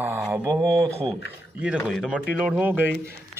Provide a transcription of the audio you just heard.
बहुत खूब। ये देखो, ये तो मट्टी लोड हो गई।